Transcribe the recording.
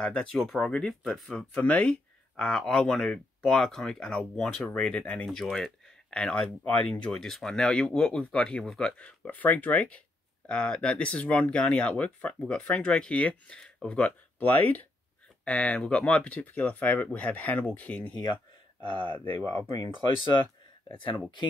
That's your prerogative. But for me, I want to buy a comic and I want to read it and enjoy it. And I enjoyed this one. Now, what we've got here, we've got Frank Drake. Now, this is Ron Garney artwork. We've got Frank Drake here. We've got Blade. And we've got my particular favorite. We have Hannibal King here. There you are. I'll bring him closer. That's Hannibal King.